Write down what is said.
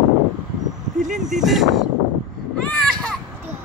Dilin dilin.